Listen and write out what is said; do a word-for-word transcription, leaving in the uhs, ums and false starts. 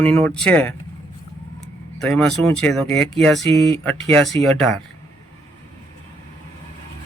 Not છે, તો એમાં શું છે? તો કે એક્યાસી અઠ્યાસી અઢાર.